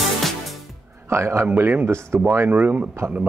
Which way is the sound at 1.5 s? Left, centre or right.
Right.